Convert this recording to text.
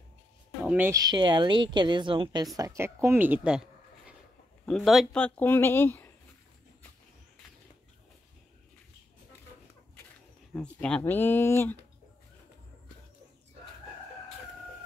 Vou mexer ali que eles vão pensar que é comida. Doido pra comer. As galinhas.